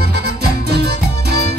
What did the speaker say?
(no speech)